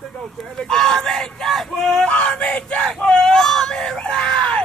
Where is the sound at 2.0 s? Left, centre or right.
Centre.